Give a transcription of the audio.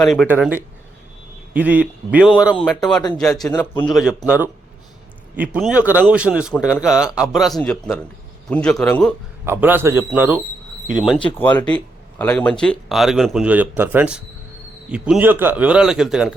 పెట్టారండి. ఇది భీమవరం మెట్టవాటం చెందిన పుంజుగా చెప్తున్నారు. ఈ పుంజు యొక్క రంగు విషయం తీసుకుంటే కనుక అబ్రాస్ అని చెప్తున్నారండి. పుంజు యొక్క రంగు అబ్రాస్గా చెప్తున్నారు. ఇది మంచి క్వాలిటీ, అలాగే మంచి ఆరోగ్యమైన పుంజుగా చెప్తున్నారు ఫ్రెండ్స్. ఈ పుంజు యొక్క వివరాలకు వెళ్తే కనుక.